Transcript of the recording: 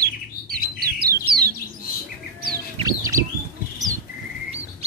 (no speech)